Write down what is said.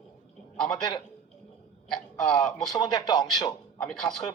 আমাদের মুসলমানদের একটা অংশ, আমি খাস করে।